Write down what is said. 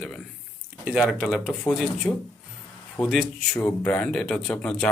যাবেন। এই যে আরেকটা laptop Fujitsu brand, এটা হচ্ছে আপনার।